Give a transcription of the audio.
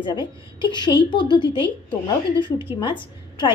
যাবে। ঠিক সেই পদ্ধতিতেই তোমরাও কিন্তু শুটকি মাছ ট্রাই।